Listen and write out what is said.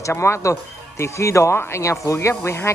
700W thôi. Thì khi đó anh em phối ghép với hai.